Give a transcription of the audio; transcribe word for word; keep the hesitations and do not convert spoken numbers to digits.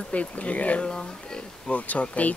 It's gonna be a long day. We'll talk. Day.